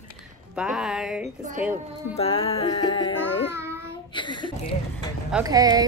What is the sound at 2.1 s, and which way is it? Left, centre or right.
Music, centre.